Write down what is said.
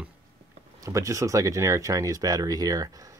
But just looks like a generic Chinese battery here.